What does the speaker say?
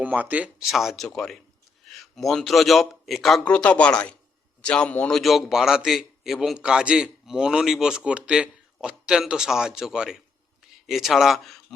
কমাতে সাহায্য করে। মন্ত্রজপ একাগ্রতা বাড়ায়, যা মনোযোগ বাড়াতে এবং কাজে মনোনিবেশ করতে অত্যন্ত সাহায্য করে। এছাড়া।